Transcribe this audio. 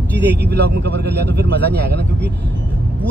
चीज़ एक ही व्लॉग में कवर कर लिया तो फिर मज़ा नहीं आएगा ना, क्योंकि।